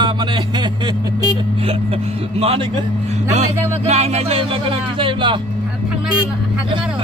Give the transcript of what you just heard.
माने मा होनो नांनाय जायोब्ला गोनांथि जायोब्ला थांनो हागोन आरो।